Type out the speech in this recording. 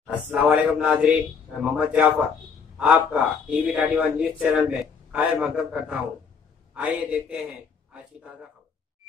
अस्सलाम वालेकुम नाज़रीन, मैं मोहम्मद जाफ़र आपका TV 31 news channel में खैर मकदम करता हूँ। आइए देखते हैं आज की ताज़ा खबर।